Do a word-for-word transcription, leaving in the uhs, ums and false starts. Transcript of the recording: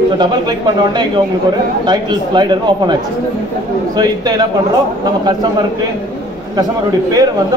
So double click பண்ண உடனே இங்கே உங்களுக்கு ஒரு title slider open ஆச்சு. ஸோ இதை என்ன பண்ணுறோம், நம்ம கஸ்டமருக்கு கஸ்டமருடைய பேர் வந்து.